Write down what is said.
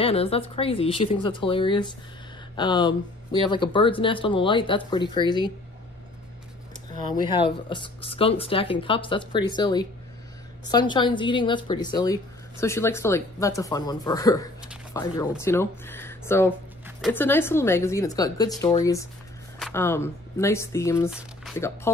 Bananas, that's crazy. She thinks that's hilarious. We have like a bird's nest on the light. That's pretty crazy. We have a skunk stacking cups. That's pretty silly. Sunshine's eating. That's pretty silly. So she likes to like, that's a fun one for her 5-year-olds, you know? So it's a nice little magazine. It's got good stories, nice themes. They got